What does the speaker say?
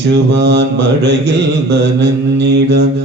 വീശുവാൻ മഴയിൽ നനഞ്ഞിടാൻ.